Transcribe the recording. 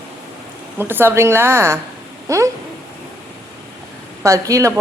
முட்டை சாப்பிட்றீங்களா? ம், பாரு கீழே.